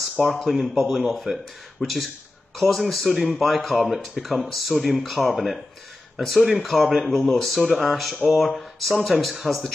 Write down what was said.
Sparkling and bubbling off it, which is causing the sodium bicarbonate to become sodium carbonate. And sodium carbonate, we'll know, soda ash, or sometimes has the